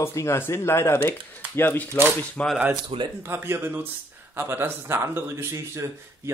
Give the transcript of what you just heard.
Dinger sind leider weg. Die habe ich, glaube ich, mal als Toilettenpapier benutzt. Aber das ist eine andere Geschichte. Die